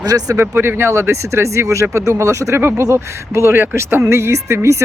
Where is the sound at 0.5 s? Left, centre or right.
Right.